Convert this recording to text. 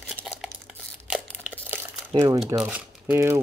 Here we go. Here.